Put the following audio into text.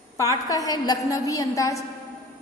पाठ का है लखनवी अंदाज।